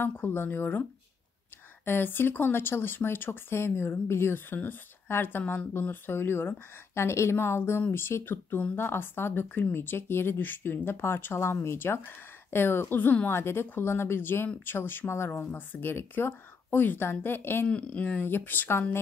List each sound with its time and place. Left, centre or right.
0.0 s speech: left
1.9 s speech: left
17.6 s speech: centre